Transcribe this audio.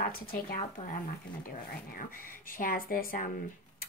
To take out, but I'm not going to do it right now. She has this